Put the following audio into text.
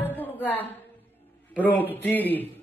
Do lugar. Pronto, tire.